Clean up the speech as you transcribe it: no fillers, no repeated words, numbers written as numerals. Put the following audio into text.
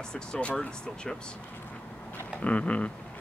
Plastic's so hard it still chips.